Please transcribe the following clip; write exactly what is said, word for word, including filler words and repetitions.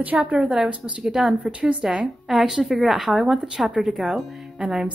The chapter that I was supposed to get done for Tuesday, I actually figured out how I want the chapter to go, and I'm